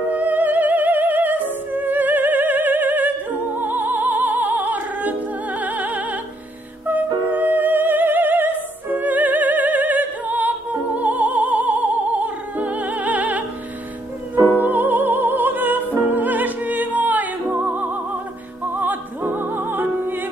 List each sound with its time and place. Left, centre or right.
0.1 s music: right
14.6 s music: right